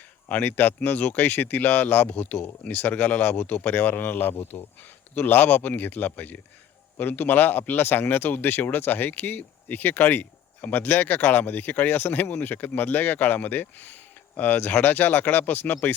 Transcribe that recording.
आणि त्यातनं जो काही शेतीला लाभ होतो, निसर्गाला लाभ होतो, पर्यावरणाला लाभ होतो, तर तो लाभ आपण घेतला पाहिजे. परंतु मला आपल्याला सांगण्याचा उद्देश एवढंच आहे की एकेकाळी, मधल्या एका काळामध्ये, एकेकाळी असं नाही म्हणू शकत, मधल्या एका काळामध्ये झाडाच्या लाकडापासून पैसे.